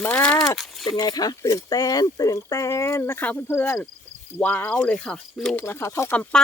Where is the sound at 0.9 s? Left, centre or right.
Left.